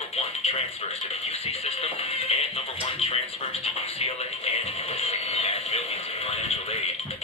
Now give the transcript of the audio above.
One transfers to the UC system and number one transfers to UCLA and USC. Add millions in financial aid.